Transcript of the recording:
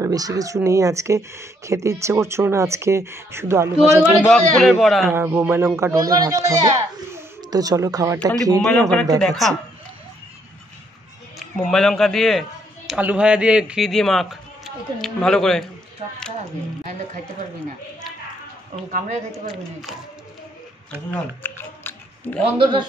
বেশি কিছু নেই আজকে, খেতে ইচ্ছে করছিল না আজকে, শুধু আলু ভাজা দিয়ে বক ফুলের বড়া। বোম্বাই লঙ্কা ডলে ভাত খাবো। তো চলো খাবারটা খেয়ে নিয়ে আবার দেখাচ্ছি। বোম্বাই লঙ্কা দিয়ে আলু ভাজা দিয়ে ঘি দিয়ে মাখ ভালো করে। নাহলে খাইতে পারবি না, কামড়ে খাইতে পারবি না। এটা গন্ধটা।